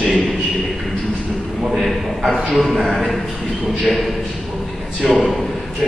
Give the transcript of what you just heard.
Semplice e più giusto e più moderno aggiornare il concetto di subordinazione. Cioè